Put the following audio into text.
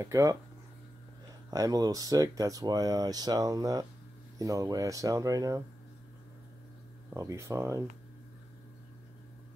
Back up. I am a little sick, that's why I sound that, you know, the way I sound right now. I'll be fine.